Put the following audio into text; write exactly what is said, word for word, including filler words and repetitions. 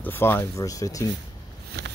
five, verse fifteen.